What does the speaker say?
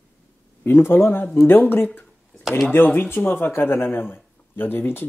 E não falou nada, não deu um grito. Ele deu 21 facadas na minha mãe. Eu dei 22.